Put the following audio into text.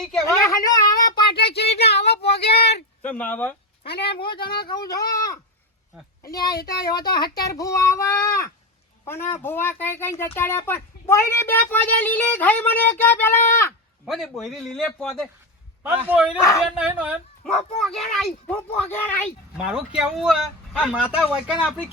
કહેવાય. અલે હલો, આવા પાટે ચીને આવા પોગેર. ચમ ના આવે? અને હું તને કહું છું, એટલે એ તો એવો તો હત્તર ભુવા આવા, પણ આ ભુવા કઈ કઈ જતા રહ્યા, પણ બોયરી બે પોદે લીલી થઈ મને કે પેલા. મને બોયરી લીલે પોદે. પણ બોયરી છે નહીં નો એમ. હું પોગેર આઈ, હું પોગેર આઈ. મારું કેવું હે, આ માતા વૈકન આપણી.